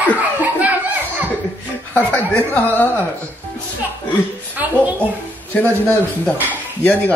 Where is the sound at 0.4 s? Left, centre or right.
Centre.